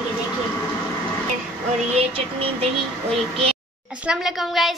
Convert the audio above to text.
ये देखिए, और ये चटनी, दही और ये केक। अस्सलाम वालेकुम गाइस।